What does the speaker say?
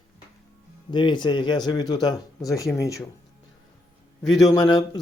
Дивіться, як я собі тут захімічив. Відео в мене.